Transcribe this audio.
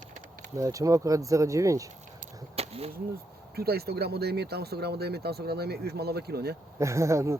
No ale czemu akurat 0,9? No, tutaj 100 gram odejmie, tam 100 gram odejmie, tam 100 gram odejmie i już ma nowe kilo, nie? No.